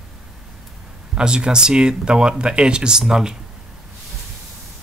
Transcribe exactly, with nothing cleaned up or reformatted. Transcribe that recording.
As you can see, the, the age is null.